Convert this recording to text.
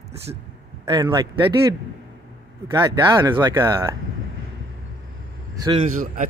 And like that dude got down, is like a, as soon as I